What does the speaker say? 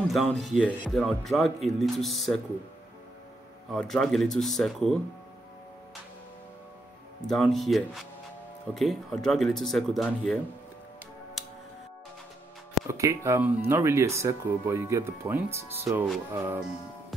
Down here, then I'll drag a little circle. I'll drag a little circle down here. Okay, I'll drag a little circle down here. Okay, not really a circle, but you get the point. So